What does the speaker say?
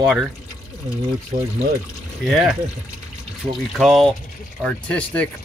Water. It looks like mud. Yeah. It's what we call artistic